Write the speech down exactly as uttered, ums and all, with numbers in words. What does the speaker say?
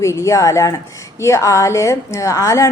വലിയ ആലാണ്. ഈ ആല് ആലാണ്.